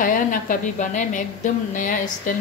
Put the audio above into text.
खाया ना कभी बनाए, मैं एकदम नया स्टाइल।